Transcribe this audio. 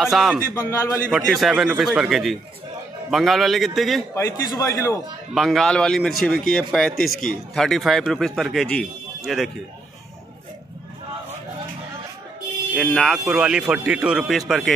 आसाम बंगाल वाली 47 रुपीज़ पर केजी। बंगाल वाली कितने की? 35 रुपए किलो। बंगाल वाली मिर्ची बिकी है 35 की, 35 रुपीज़ पर केजी। ये देखिए, ये नागपुर वाली 42 रुपीज़ पर।